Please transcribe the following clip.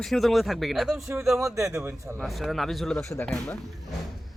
সীমিতের মধ্যে থাকবে কিনা? একদম সীমিতের মধ্যে দিয়ে দেবো ইনশাল্লাহ। মাশাআল্লাহ, নাভি ঝুলে দর্শক দেখাই আমরা।